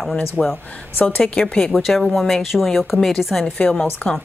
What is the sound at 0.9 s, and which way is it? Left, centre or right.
Speech, left.